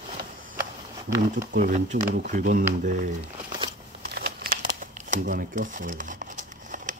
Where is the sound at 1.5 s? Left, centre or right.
Right.